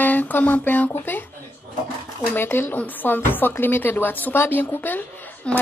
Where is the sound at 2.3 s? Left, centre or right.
Left.